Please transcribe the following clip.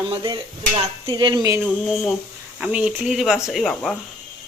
আমাদের রাত্রিরের মেনু মোমো। আমি ইডলির বাসন, এই বাবা।